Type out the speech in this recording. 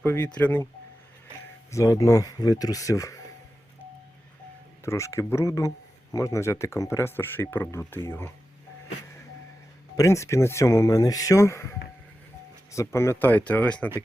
Повітряний. Заодно витрусив трошки бруду. Можна взяти компресор ще й продути його. В принципі, на цьому в мене все. Запам'ятайте, ось на такий.